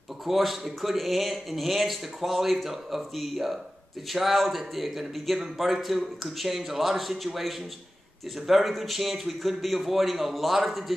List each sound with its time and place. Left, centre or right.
0.3 s speech: centre